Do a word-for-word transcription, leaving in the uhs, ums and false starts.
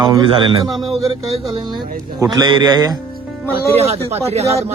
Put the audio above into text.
बी झाले नाहीत. पंचनामे वगैरे काही झालेले नाहीत. कुठला एरिया आहे? मल्हार वस्ती, पाथरी.